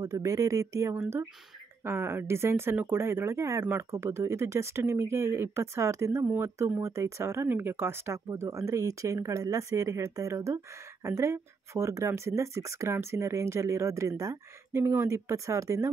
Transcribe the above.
ಬೇರೆ ರೀತಿಯ ಒಂದು ಡಿಸೈನ್ಸನ್ನು ಕೂಡ ಇದರೊಳಗೆ ಆ್ಯಡ್ ಮಾಡ್ಕೋಬೋದು. ಇದು ಜಸ್ಟ್ ನಿಮಗೆ 20,000ದಿಂದ 30-35 ಸಾವಿರ ನಿಮಗೆ ಕಾಸ್ಟ್ ಆಗ್ಬೋದು. ಅಂದರೆ ಈ ಚೈನ್ಗಳೆಲ್ಲ ಸೇರಿ ಹೇಳ್ತಾ ಇರೋದು. ಅಂದರೆ 4 ಗ್ರಾಮ್ಸಿಂದ 6 ಗ್ರಾಮ್ಸಿನ ರೇಂಜಲ್ಲಿ ಇರೋದ್ರಿಂದ ನಿಮಗೆ ಒಂದು 20,000ದಿಂದ.